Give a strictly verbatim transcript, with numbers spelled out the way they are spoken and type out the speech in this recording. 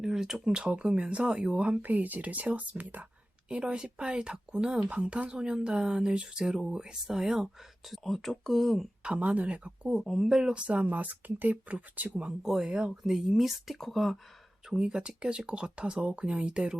조금 적으면서 요 한 페이지를 채웠습니다. 일월 십팔 일 다꾸는 방탄소년단을 주제로 했어요. 어, 조금 감안을 해갖고 언밸런스한 마스킹 테이프로 붙이고 만 거예요. 근데 이미 스티커가 종이가 찢겨질 것 같아서 그냥 이대로.